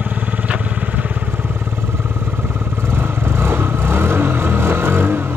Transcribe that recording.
(no speech)